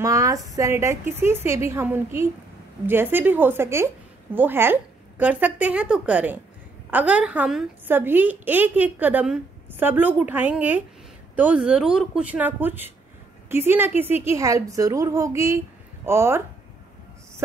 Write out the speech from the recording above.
Mask, sanitise, किसी से भी हम उनकी जैसे भी हो सके वो हेल्प कर सकते हैं तो करें। अगर हम सभी एक एक कदम सब लोग उठाएंगे तो ज़रूर कुछ ना कुछ किसी ना किसी की हेल्प ज़रूर होगी और।